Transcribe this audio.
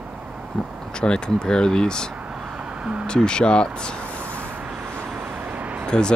I'm trying to compare these two shots because